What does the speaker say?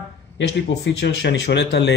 יש לי פה פיצ'ר שאני שולט על.